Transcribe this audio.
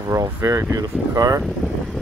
Overall, very beautiful car.